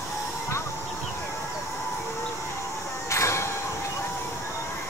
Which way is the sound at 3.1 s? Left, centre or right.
Left.